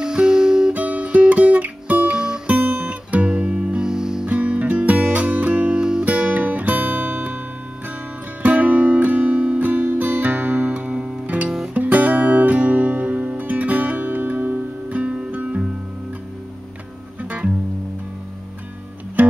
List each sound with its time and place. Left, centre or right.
0.0 s music: centre
0.7 s music: right
1.0 s music: centre
1.3 s music: right; by 2.4 s centre
2.4 s music: right
4.3 s music: right
5.8 s music: centre
6.0 s guitar: right
8.4 s music: right
10.7 s music: right
17.2 s music: right
19.2 s music: right